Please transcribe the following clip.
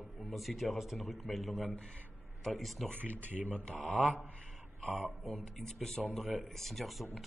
Und man sieht ja auch aus den Rückmeldungen, da ist noch viel Thema da. Und insbesondere, es sind ja auch so